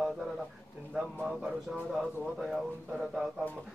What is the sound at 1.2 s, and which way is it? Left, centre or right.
Speech, centre.